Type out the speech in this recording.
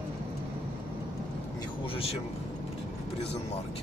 Не хуже, чем в Prison Market.